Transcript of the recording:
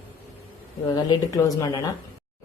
ಇವಾಗ lid close ಮಾಡೋಣ.